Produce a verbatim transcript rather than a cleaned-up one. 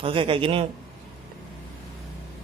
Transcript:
Oke, kayak gini.